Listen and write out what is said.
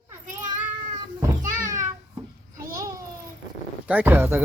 काय खेळता?